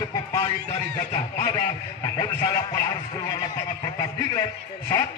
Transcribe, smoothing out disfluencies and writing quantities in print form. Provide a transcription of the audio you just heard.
Pemain dari Gajah Mada, namun sayang bola harus keluar lapangan pertandingan.